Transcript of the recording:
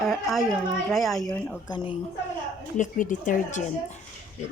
Iron, dry iron o kaning liquid detergent.